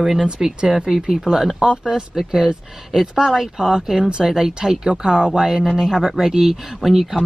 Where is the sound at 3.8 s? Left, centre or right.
Centre; by 5.5 s right.